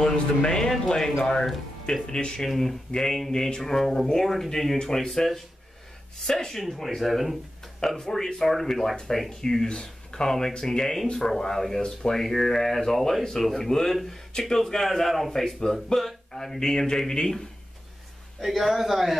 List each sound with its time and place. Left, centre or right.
0.0 s a sound: centre
1.2 s speech: centre
2.0 s a man's voice: centre
8.0 s speech: centre
12.2 s speech: centre
18.4 s a man's voice: centre